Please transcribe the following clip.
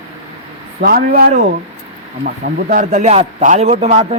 స్వామివారు అమ్మ సంపుతారు తల్లి, ఆ తాళిబొట్టు మాత్రం.